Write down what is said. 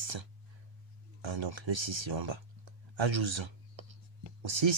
Donc le 6 est en bas. Ajuz. 6.